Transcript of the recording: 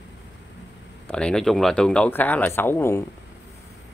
Tờ này nói chung là tương đối khá là xấu luôn.